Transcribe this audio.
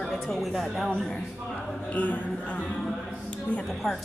Until we got down here, and we had to park.